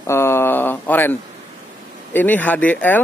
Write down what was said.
Oren. Ini HDL.